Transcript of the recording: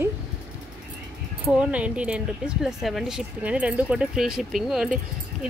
499 rupees plus 70 shipping అండి. రెండు కూడా ఫ్రీ షిప్పింగ్. అంటే.